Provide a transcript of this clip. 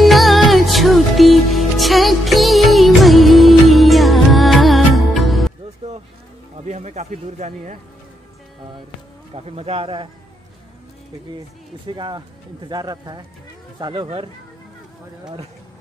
ना छूटी छठी मैया। दोस्तों अभी हमें काफ़ी दूर जानी है और काफ़ी मज़ा आ रहा है क्योंकि इसी का इंतज़ार रहता है सालों भर। और।